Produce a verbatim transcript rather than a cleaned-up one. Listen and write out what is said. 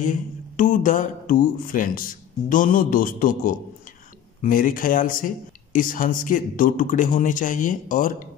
To the two friends, दोनों दोस्तों को। मेरे ख्याल से इस हंस के दो टुकड़े होने चाहिए और।